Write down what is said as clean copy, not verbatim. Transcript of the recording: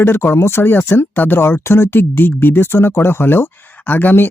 কর্মচারী আছেন তাদের অর্থনৈতিক দিক বিবেচনা করে হলেও আগামী